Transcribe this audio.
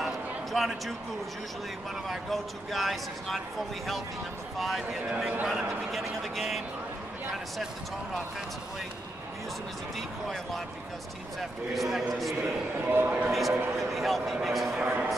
John Ajuku is usually one of our go-to guys. He's not fully healthy, number 5. He had the big run at the beginning of the game that kind of set the tone offensively. We use him as a decoy a lot because teams have to respect his speed. When he's completely healthy, it makes a difference.